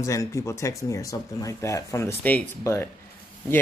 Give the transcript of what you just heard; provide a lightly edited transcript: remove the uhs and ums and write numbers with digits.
And people text me or something like that from the States. But yeah.